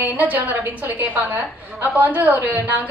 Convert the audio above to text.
என்ன ஜேர்னர் அப்படின்னு சொல்லி கேட்பாங்க. அப்போ வந்து ஒரு நாங்கள்.